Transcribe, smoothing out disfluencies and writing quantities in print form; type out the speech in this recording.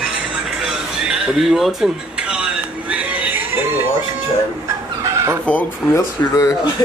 What are you watching? What are you watching, Chad? Our vlog from yesterday.